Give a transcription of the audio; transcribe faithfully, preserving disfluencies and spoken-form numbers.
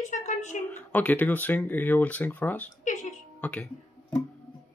Yes, I can sing. Okay, do you sing? You will sing for us? Yes, yes. Okay.